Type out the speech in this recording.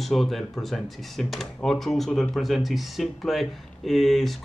Uso del presente simple. Otro uso del presente simple es.